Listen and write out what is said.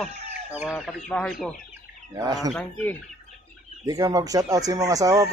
Sa mga kapitbahay ko. Yan. Thank you. Di ka mag-shout out sa imong asawa.